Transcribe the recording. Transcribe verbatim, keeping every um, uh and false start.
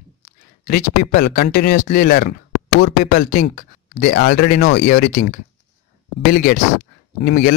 Rich people continuously learn. Poor people think they already know everything. Bill Gates. ನಿಮಗೆಲ್ಲ.